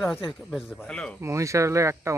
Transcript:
হয়তো বেরোতে পারে। মহিষাদলের একটা।